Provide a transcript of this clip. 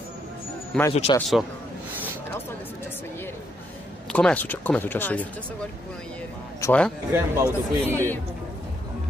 Mai successo? Però so che è successo ieri. Com'è successo ieri? No, è successo qualcuno ieri. Cioè? Grenbaud, quindi.